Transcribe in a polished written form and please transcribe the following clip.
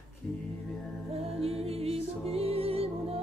Kyrie eleison.